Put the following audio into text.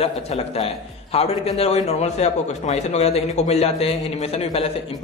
अच्छा लगता है। हार्डवेयर के अंदर वही नॉर्मल से आपको कस्टमाइजेशन वगैरह देखने को मिल जाते हैं, एनिमेशन भी पहले से।